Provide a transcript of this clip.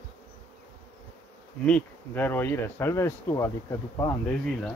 Mic de roire, să-l vezi tu, adică după ani de zile.